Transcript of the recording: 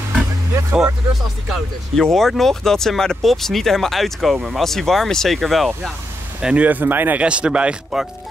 Dit gebeurt er dus als die koud is. Je hoort nog dat zeg maar de pops niet helemaal uitkomen. Maar als die warm is zeker wel. Ja. En nu even mijn rest erbij gepakt.